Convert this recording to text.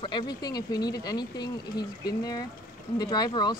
For everything, if we needed anything, he's been there. And the driver also.